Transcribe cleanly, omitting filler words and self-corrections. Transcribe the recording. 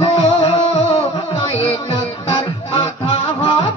কায়নাত তার আধা হবে।